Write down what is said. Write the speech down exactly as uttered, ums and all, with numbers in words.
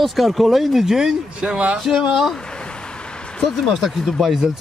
Oskar, kolejny dzień. Siema. Siema. Co ty masz taki tu bajzel?